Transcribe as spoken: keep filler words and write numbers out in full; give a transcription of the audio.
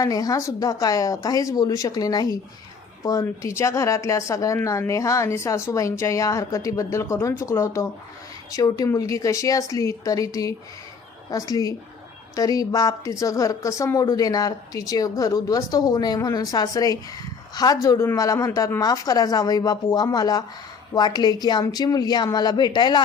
नेहासुद्धा काय काहीच बोलू शकली नाही. पण तिच्या घरातल्या सगळ्यांना नेहा आणि सासूबाईंच्या या हरकतीबद्दल करून चुकलं होतं. शेवटी मुलगी कशी असली तरी ती असली तरी बाप तिचं घर कसं मोडू देणार? तिचे घर उद्ध्वस्त होऊ नये म्हणून सासरे हात जोडून मला म्हणतात, माफ करा जावई बापू, आम्हाला वाटले की आमची मुलगी आम्हाला भेटायला.